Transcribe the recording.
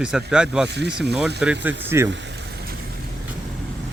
65 28 037.